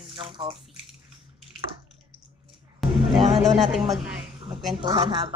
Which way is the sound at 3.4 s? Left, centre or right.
Centre.